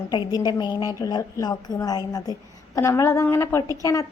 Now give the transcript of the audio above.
കേട്ടോ ഇതിന്റെ മെയിനായിട്ടുള്ള ലോക്ക് എന്ന് പറയുന്നത്. അപ്പോൾ നമ്മളതങ്ങനെ പൊട്ടിക്കാൻ.